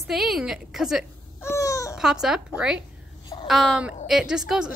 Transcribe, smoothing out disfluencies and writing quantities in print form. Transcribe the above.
Thing, because it pops up, right? It just goes